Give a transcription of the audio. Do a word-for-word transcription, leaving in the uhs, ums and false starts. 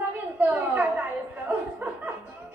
Me encanta esto.